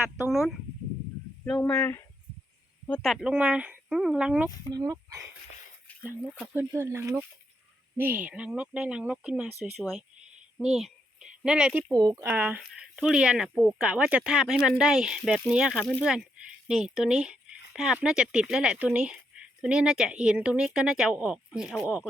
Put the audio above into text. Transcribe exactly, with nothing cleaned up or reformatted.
ตัดตรงนู้น ลงมา พอตัดลงมา อืมรังนกรังนก รังนกกับเพื่อนๆรังนก นี่รังนกได้รังนกขึ้นมาสวยๆ นี่ นั่นแหละที่ปลูกอ่าทุเรียนอ่ะปลูกกะว่าจะทาบให้มันได้แบบนี้ค่ะเพื่อนๆ นี่ตัวนี้ทาบน่าจะติดแล้วแหละตัวนี้ ตัวนี้น่าจะเห็นตรงนี้ก็น่าจะเอาออกนี่เอาออก